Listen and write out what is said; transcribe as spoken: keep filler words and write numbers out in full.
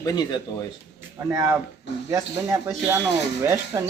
બની જતો હોય છે. અને આ ગેસ બન્યા પછી આનો વેસ્ટ.